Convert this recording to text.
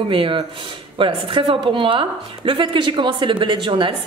Mais voilà, c'est très fort pour moi. Le fait que j'ai commencé le bullet journal, c'est